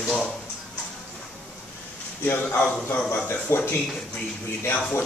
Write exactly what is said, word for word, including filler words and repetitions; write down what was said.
Well, yeah, I was gonna talk about that fourteen, when you, when you're down fourteen.